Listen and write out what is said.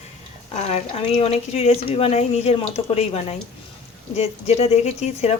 আর আমি অনেক কিছু রেসিপি বানাই, নিজের মতো করেই বানাই, যেটা দেখেছি সেরকম।